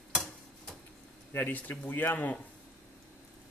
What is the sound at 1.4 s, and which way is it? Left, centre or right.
Speech, left.